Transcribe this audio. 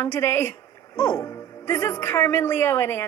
Today. Oh. This is Carmen, Leo, and